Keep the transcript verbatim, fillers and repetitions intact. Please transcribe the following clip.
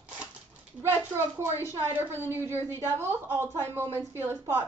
Retro of Cory Schneider for the New Jersey Devils. All-time moments, Felix Potvin.